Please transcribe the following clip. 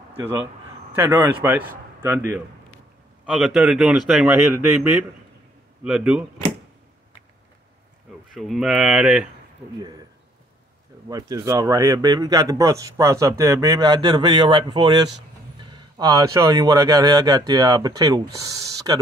Just a tandoori spice. Done deal. I got 30 doing this thing right here today, baby. Let's do it. Oh, so mighty. Oh, yeah. Wipe this off right here, baby. We got the Brussels sprouts up there, baby. I did a video right before this, showing you what I got here. I got the potatoes. Got the